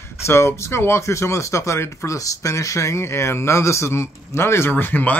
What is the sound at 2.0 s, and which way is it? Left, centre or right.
Speech, left.